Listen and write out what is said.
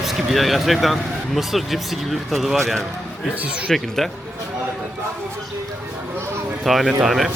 Cips gibi ya, gerçekten mısır cipsi gibi bir tadı var yani. İçi şu şekilde. Tane tane.